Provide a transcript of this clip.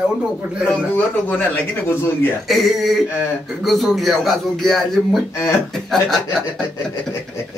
Ũndũ ũkũneena. No ngwĩw'a ũndũ ũkũneena, lakini kũsũngĩa. Ĩĩ. Kũsũngĩa, ũkasũngĩa yĩmwe.